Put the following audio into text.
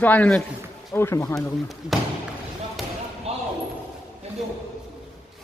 So eine mit. Oh, schon mach eine Runde.